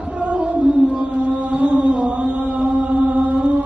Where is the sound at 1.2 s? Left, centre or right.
Right.